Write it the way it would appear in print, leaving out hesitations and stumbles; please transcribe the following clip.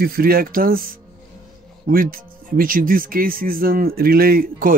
Reactance, which in this case is a relay coil.